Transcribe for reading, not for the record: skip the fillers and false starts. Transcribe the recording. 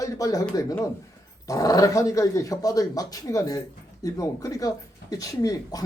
빨리빨리 하게 되면은 다락 하니까 이게 혓바닥이 막 침이가 내 입 그러니까 이 침이 꽉.